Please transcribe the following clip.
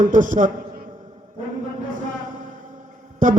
কণ্ঠস্বর।